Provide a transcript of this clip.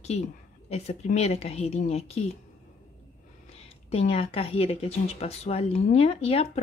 Aqui, essa primeira carreirinha aqui, tem a carreira que a gente passou a linha e a